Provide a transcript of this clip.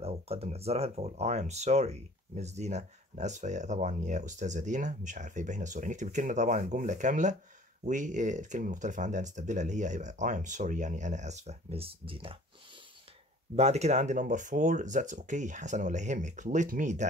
أو أقدم الاعتذار، فأقول I am sorry Miss دينا، أنا آسفة يا طبعا يا أستاذة دينا، مش عارفة. يبقى هنا sorry، نكتب الكلمة طبعا الجملة كاملة، والكلمة المختلفة عندي هنستبدلها اللي هي هيبقى I am sorry، يعني أنا آسفة Miss دينا. بعد كده عندي number 4، that's okay، حسنا ولا يهمك. let me.